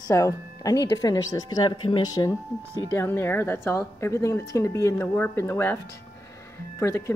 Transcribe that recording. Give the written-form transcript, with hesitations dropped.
So I need to finish this because I have a commission. See down there, that's all, everything that's going to be in the warp and the weft for the